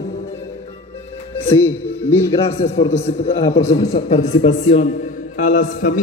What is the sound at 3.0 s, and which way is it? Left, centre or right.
A man's voice, left.